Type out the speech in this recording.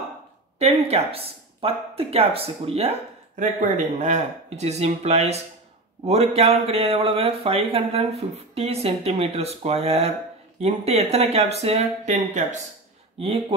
10 caps, 10 கேப்ஸுக்குரிய required என்ன? Which is implies ஒரு haven கிடையாது எவ்வளவு? 550 centimetre square into எத்தனை caps? 10 caps equal.